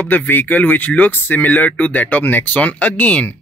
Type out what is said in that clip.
Of the vehicle, which looks similar to that of Nexon again.